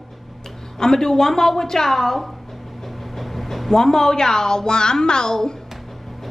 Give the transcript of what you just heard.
I'm gonna do one more with y'all. One more, y'all. One more.